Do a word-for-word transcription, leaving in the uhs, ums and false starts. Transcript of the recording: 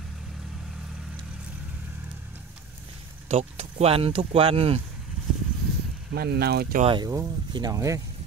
ตกทุกวันทุกวัน มันเน่าจ่อยโอ้พี่น้องเอ้ย